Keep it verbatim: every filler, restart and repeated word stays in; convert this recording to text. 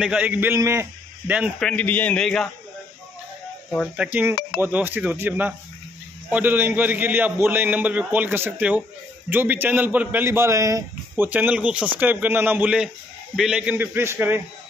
का एक बेल में then twenty design रहेगा और पैकिंग बहुत व्यवस्थित होती है अपना। ऑर्डर और इंक्वायरी के लिए आप board line number पे कॉल कर सकते हो। जो भी चैनल पर पहली बार आए हैं वो चैनल को सब्सक्राइब करना ना भूले, बेल आइकन पे प्रेस करें।